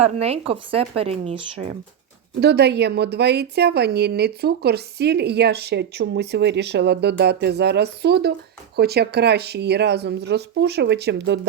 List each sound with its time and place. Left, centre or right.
0.0 s speech: right
2.4 s a woman's voice: right